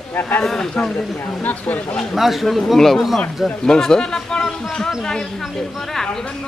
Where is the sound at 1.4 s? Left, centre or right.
Left.